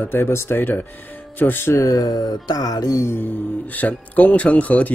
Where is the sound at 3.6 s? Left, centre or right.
Left.